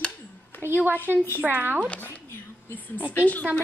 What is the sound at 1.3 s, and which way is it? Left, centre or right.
Speech, right.